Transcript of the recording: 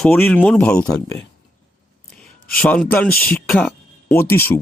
শরীর মন ভালো থাকবে। সন্তান শিক্ষা অতি শুভ।